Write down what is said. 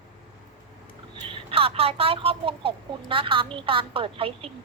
ค่ะภายใต้ข้อมูลของคุณนะคะ มีการเปิดใช้ซิม